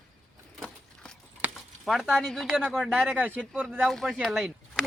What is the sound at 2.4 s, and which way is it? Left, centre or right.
Speech, centre.